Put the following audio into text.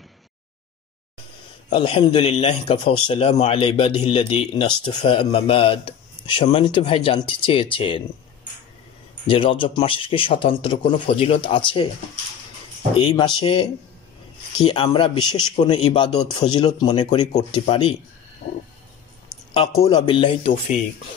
আলহামদুলিল্লাহ কাফা ওয়াসসালামু আলা ইবাদিহিল্লাযীনা ইসতাফা, আম্মা বাদ। সম্মানিত ভাই জানতে চেয়েছেন যে রজব মাসের কি স্বতন্ত্র কোনো ফজিলত আছে? এই মাসে কি আমরা বিশেষ কোনো ইবাদত ফজিলত মনে করে করতে পারি? আকুল আবিল্লাহি তৌফিক।